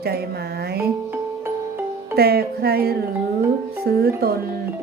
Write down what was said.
ใจหมาย แต่ใครหรือซื้อตน